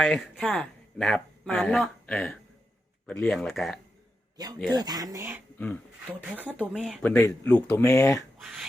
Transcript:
ค่ะ นะครับ หมานเนาะ เออเพิ่นเลี้ยงแล้วก็ เดี๋ยว เนี่ย เจ๊ถามแน่ อืม ตัวเธอคือตัวแม่ เพิ่นได้ลูกตัวแม่